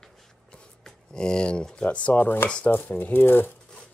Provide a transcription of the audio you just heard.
And got soldering stuff in here.